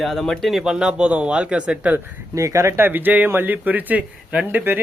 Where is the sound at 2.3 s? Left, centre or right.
Right.